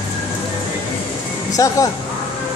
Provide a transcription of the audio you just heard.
Saka.